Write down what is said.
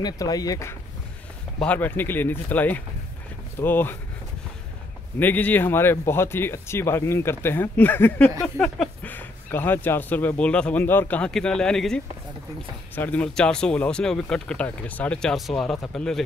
हमने तलाई एक बाहर बैठने के लिए नहीं थी तलाई, तो नेगी जी हमारे बहुत ही अच्छी बार्गेनिंग करते हैं। कहाँ 400 रुपये बोल रहा था बंदा, और कहाँ कितना लिया नेगी जी? 350। 350, 400 बोला उसने, वो भी कट कटा के 450 आ रहा था पहले।